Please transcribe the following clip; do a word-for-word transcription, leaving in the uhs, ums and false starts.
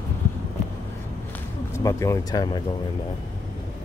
It's about the only time I go in though.